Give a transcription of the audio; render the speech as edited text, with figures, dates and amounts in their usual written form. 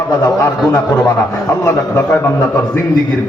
দাও, আর গুনাহ করবা না। আল্লাহ ডাক কয়, বান্দা তোর জিন্দেগির।